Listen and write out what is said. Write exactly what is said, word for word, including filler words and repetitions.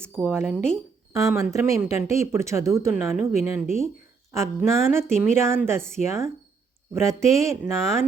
చేసుకోవాలండి. ఆ మంత్రం ఏమిటంటే ఇప్పుడు చదువుతున్నాను, వినండి. అజ్ఞాన తిమిరాంధస్య వ్రతే నా.